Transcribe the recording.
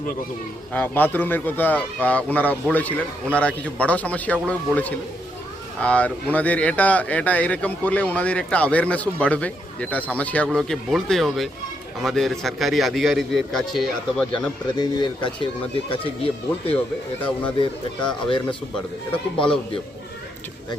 কথা বলবো। বাথরুমের কথা ওনারা বলেছিলেন, ওনারা কিছু বড় সমস্যাগুলো বলেছিলেন। আর ওনাদের এটা এটা এরকম করলে ওনাদের একটা অ্যাওয়ারনেসও বাড়বে, যেটা সমস্যাগুলোকে বলতে হবে আমাদের সরকারি আধিকারিকদের কাছে অথবা জনপ্রতিনিধিদের কাছে, ওনাদের কাছে গিয়ে বলতে হবে। এটা ওনাদের একটা অ্যাওয়ারনেসও বাড়বে। এটা খুব ভালো উদ্যোগ। Thank.